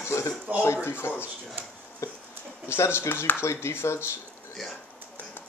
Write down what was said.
Played All good defense? quotes, John. Is that as good as you played defense? Yeah.